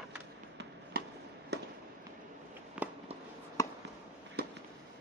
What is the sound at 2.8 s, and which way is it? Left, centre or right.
Fireworks, centre.